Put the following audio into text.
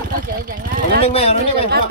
Neej me, neej me.